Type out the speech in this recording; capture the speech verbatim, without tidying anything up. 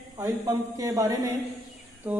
Oil pump के बारे में। तो।